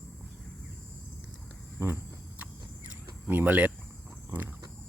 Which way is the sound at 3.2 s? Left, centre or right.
Right.